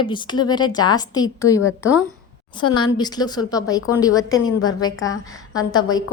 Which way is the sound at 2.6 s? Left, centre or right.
Left.